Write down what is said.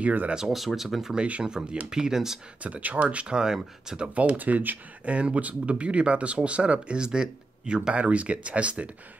Here that has all sorts of information from the impedance to the charge time to the voltage. And what's the beauty about this whole setup is that your batteries get tested.